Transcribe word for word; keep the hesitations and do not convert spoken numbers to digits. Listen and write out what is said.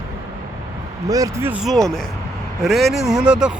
Мертві зони, релінги на даху.